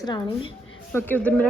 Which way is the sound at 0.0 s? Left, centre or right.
Left.